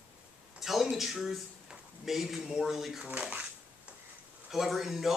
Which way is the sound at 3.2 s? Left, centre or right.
Centre.